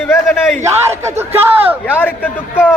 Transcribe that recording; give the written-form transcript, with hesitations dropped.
வேதனை? யாருக்கு துக்கம்? யாருக்கு துக்கம்?